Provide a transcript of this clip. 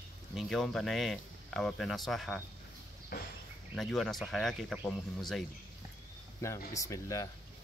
Ningeomba na yeye awape nasaha, najua nasaha yake itakuwa muhimu zaidi. Naam, bismillah.